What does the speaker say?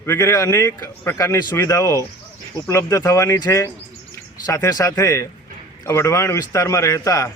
વગેરે અનેક પ્રકારની સુવિધાઓ ઉપલબ્ધ થવાની છે. સાથે સાથે વઢવાણ વિસ્તારમાં રહેતા.